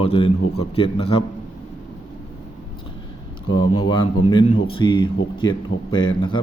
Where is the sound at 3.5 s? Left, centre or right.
Left.